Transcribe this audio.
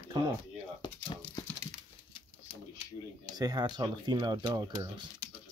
Come on. Say hi to all the female dog girls.